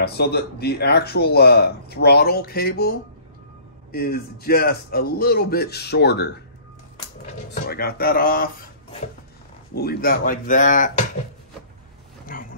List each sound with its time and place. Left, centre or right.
0.0 s speech: left
7.5 s speech: left
12.3 s roaring cats: left